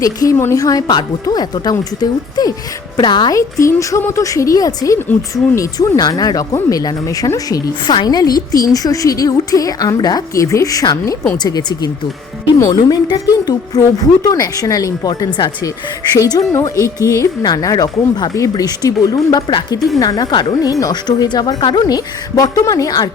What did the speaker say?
দেখেই মনে হয় পারবো তো এতটা উঁচুতে উঠতে। প্রায় 300 মতো সিঁড়ি আছে, উঁচু নিচু নানা রকম মেলানো মেশানো সিঁড়ি। ফাইনালি 300 সিঁড়ি উঠে আমরা কেভের সামনে পৌঁছে গেছি। কিন্তু এই মনুমেন্টটার কিন্তু প্রভূত ন্যাশনাল ইম্পর্টেন্স আছে, সেই জন্য এই কেভ নানা রকমভাবে বৃষ্টি বলুন বা প্রাকৃতিক নানা কারণে নষ্ট হয়ে যাওয়ার কারণে বর্তমানে আর